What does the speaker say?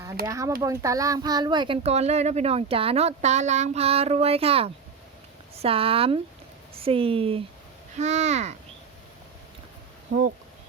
เดี๋ยวเรามาเบิ่งตารางพารวยกันก่อนเลยเนาะพี่น้องจ๋าเนาะตารางพารวยค่ะ 3 4 5 6